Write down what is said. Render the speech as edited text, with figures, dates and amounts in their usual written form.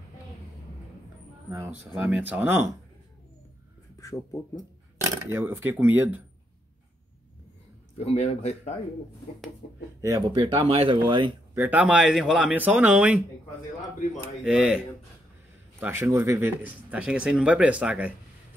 Não, rolamento sal não. Puxou pouco, né? Eu fiquei com medo. Pelo menos agora saiu, né? É, vou apertar mais agora, hein? Apertar mais, hein? Rolamento sal não, hein? Tem que fazer lá abrir mais. É. Tá achando que esse aí não vai prestar, cara.